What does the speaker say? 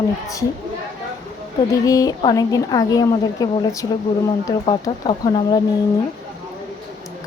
নিচ্ছি। তো দিদি অনেকদিন আগে আমাদেরকে বলেছিল গুরুমন্ত্র কথা, তখন আমরা নিইনি।